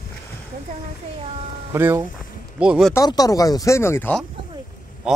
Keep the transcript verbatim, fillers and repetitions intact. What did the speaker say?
괜찮으세요? 그래요? 뭐 왜 따로따로 가요? 세 명이 다?